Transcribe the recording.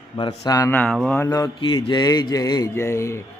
బర్సానా వాలోకి జై జై జై.